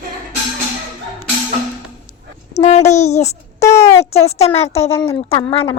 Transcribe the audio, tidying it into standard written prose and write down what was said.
ನೋಡಿ ಎಷ್ಟು ಚೇಷ್ಟೆ ಮಾಡ್ತಾ ಇದ್ದಾನೆ ನಮ್ಮ ತಮ್ಮ. ನಮ್ಮ.